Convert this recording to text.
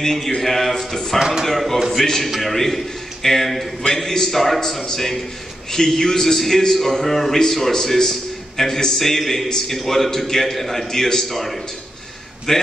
You have the founder or visionary, and when he starts something, he uses his or her resources and his savings in order to get an idea started. Then